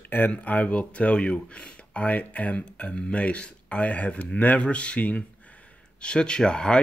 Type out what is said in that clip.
And I will tell you, I am amazed. I have never seen such a high